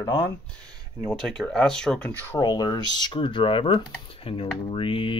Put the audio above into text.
It on, and you'll take your Astrocontroller's screwdriver and you'll